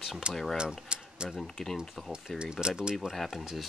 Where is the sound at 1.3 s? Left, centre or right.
Centre.